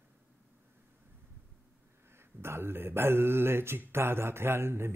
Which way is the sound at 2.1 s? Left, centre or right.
Right.